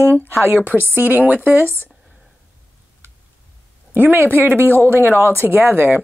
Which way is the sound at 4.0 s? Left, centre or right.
Right.